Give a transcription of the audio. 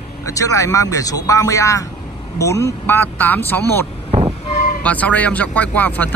Chiếc này mang biển số 30A 43861. Và sau đây em sẽ quay qua phần.